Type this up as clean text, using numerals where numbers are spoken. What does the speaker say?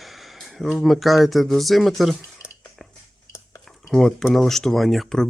Вмикаєте дозиметр. От, по налаштуваннях.